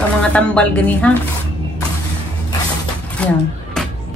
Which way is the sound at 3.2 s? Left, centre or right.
Centre.